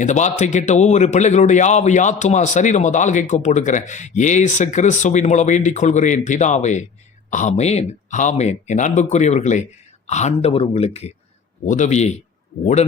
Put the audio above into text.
இந்த வார்த்தை கேட்ட ஒவ்வொரு பிள்ளைகளுடைய ஆவி, ஆத்துமா, சரீரம் ஆளுகைக்கு கொடுக்கிறேன். இயேசு கிறிஸ்துவின் மூலம் வேண்டிக் கொள்கிறேன் பிதாவே, ஆமேன், ஆமேன். என் அன்புக்குரியவர்களே, ஆண்டவர் உங்களுக்கு உதவியை உடனே.